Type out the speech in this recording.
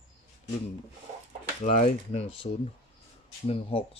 รุ่นไลท์1016